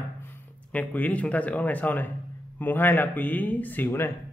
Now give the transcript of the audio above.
Ngày Quý thì chúng ta sẽ có ngày sau này. Mùng 2 là Quý Sửu này.